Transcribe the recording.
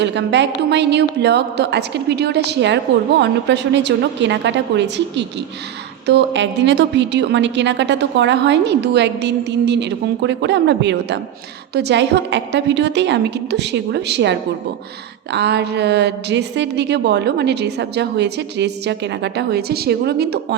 Welcome back to my new blog. তো আজকের ভিডিওটা শেয়ার করব অন্নপ্রাশনের জন্য কেনাকাটা করেছি কি কি। তো একদিনে তো ভিডিও মানে কেনাকাটা তো করা হয়নি, দু একদিন তিন দিন এরকম করে করে আমরা বেরোতাম। তো যাই হোক, একটা ভিডিওতেই আমি কিন্তু সেগুলো শেয়ার করব। আর ড্রেসের দিকে বলো, মানে ড্রেস আপ যা হয়েছে, ড্রেস যা কেনাকাটা হয়েছে সেগুলো কিন্তু।